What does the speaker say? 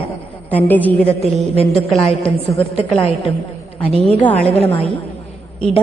തന്റെ ജീവിതത്തിൽ ബന്ധുക്കളായിട്ടും സുഹൃത്തുക്കളായിട്ടും അനേക ആളുകളുമായി.